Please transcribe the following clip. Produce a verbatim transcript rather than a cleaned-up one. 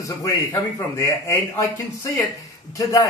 Of where you're coming from there, and I can see it today.